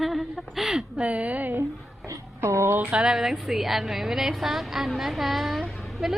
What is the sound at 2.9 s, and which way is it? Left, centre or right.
A woman's voice, centre.